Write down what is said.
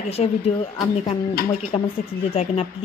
Lagise video apni khan moi ke comment section te jai kena.